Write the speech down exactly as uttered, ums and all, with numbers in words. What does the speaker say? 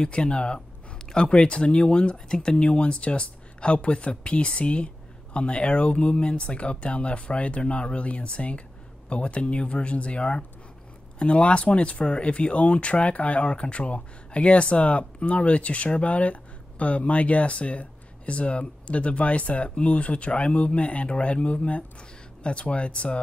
You can uh, upgrade to the new ones. I think the new ones just help with the P C on the arrow movements, like up, down, left, right. They're not really in sync, but with the new versions they are. And the last one is for if you own Track I R Control. I guess uh, I'm not really too sure about it, but my guess is, is uh, the device that moves with your eye movement and or head movement. That's why it's uh,